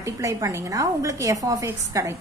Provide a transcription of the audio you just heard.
Multiply பண்ணீங்கன்னா உங்களுக்கு F of X கிடைக்கும்.